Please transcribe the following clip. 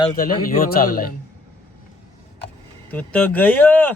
चालले, यो चाललाय. तू तर गयो.